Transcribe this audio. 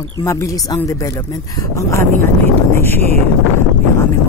Mabilis ang development. Ang aming ano, ito na siya eh. Yung aming